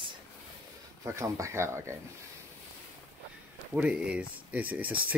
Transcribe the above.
If I come back out again, what it is, is it's a